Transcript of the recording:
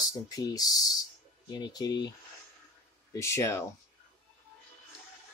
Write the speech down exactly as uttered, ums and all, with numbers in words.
Rest in peace, Unikitty, the show.